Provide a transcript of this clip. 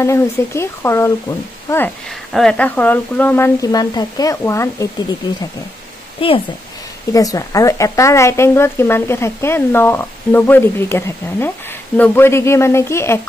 মানে হৈছে কি? সৰল কোণ হয়। আৰু এটা সৰল কোণৰ মান কিমান থাকে? 180 ডিগ্ৰী থাকে, ঠিক আছে। এতিয়া চোৱা, আৰু এটা ৰাইট এংগলত কিমানকে থাকে? 90 ডিগ্ৰীকে থাকে, হয়নে? 90 ডিগ্ৰী মানে কি?